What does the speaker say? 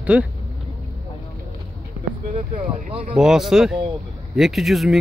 Баасы 200 000.